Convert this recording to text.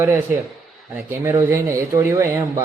કરે છે અને કેમેરો જઈને એચઓડી હોય એમ.